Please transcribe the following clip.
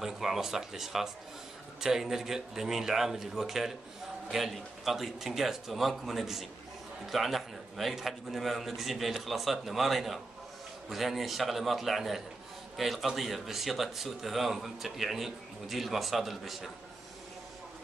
بينكم مع مصلحة الأشخاص. التالي نلقى الأمين العام للوكالة قال لي قضية تنقاس ماكم منقزين. قلت له عن إحنا ما يقدر حد يقول لنا ما منقزين لأن خلاصاتنا ما ريناهم، وثانيا الشغلة ما طلعنا لها. قال القضية بسيطة سوء تفاهم، فهمت يعني مدير المصادر البشرية.